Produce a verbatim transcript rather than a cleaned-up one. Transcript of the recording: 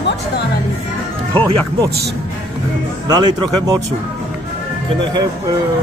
Mocz do analizy. O, jak mocz. Nalej trochę moczu. Can I have uh,